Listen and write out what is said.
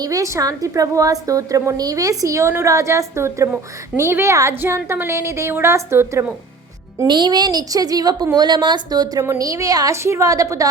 నీవే శాంతి ప్రభువా స్తోత్రము. నీవే సీయోను రాజా స్తోత్రము. నీవే ఆద్యంతము లేని దేవుడా స్తోత్రము. నీవే నిత్య జీవపు మూలమా స్తోత్రము. నీవే ఆశీర్వాదపు.